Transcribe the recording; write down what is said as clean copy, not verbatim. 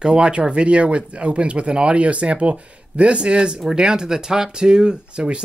Go watch our video with opens with an audio sample. This is, we're down to the top two. So we